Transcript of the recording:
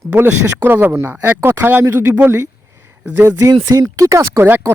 বলে শেষ করা যাবে না। এক কথায় আমি যদি বলি যে জিনসিন কী কাজ করে, এক